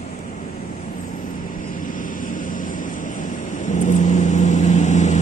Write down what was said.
(no speech)